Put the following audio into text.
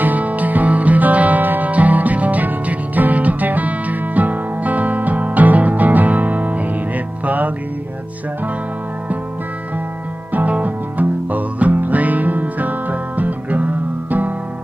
Ain't it foggy outside? All the planes have been grounded.